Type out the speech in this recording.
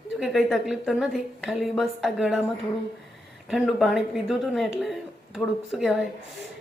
જો કે કંઈ તકલીફ તો નથી, ખાલી બસ આ ગળામાં થોડું ઠંડુ પાણી પીધું હતું ને એટલે થોડુંક, શું કહેવાય.